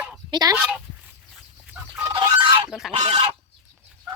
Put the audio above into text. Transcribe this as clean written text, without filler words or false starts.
มีตัง โดนขังไปแล้ว